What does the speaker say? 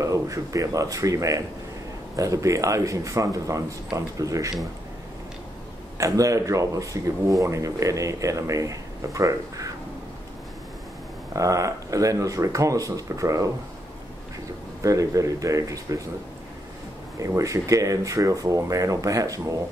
Which would be about three men, that would be out in front of one's position, and their job was to give warning of any enemy approach. And then there's reconnaissance patrol, which is a very, very dangerous business, in which again three or four men, or perhaps more,